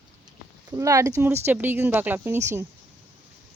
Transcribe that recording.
ஃபுல்லாக அடித்து முடிச்சுட்டு எப்படி இருக்குதுன்னு பார்க்கலாம் ஃபினிஷிங்.